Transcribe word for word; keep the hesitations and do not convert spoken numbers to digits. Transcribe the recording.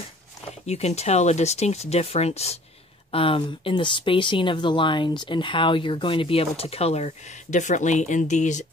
You can tell a distinct difference um, in the spacing of the lines and how you're going to be able to color differently in these.